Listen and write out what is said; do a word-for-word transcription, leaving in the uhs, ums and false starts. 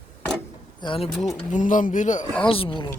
Yani bu bundan böyle az bulunur.